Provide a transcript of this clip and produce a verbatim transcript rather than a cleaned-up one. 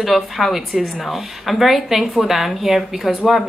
Of how it is now. I'm very thankful that I'm here because what I've